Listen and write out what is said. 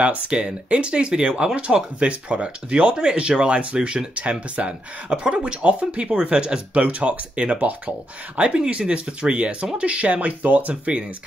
About skin. In today's video, I want to talk this product, the Ordinary Argireline Solution 10%, a product which often people refer to as Botox in a bottle. I've been using this for 3 years, so I want to share my thoughts and feelings.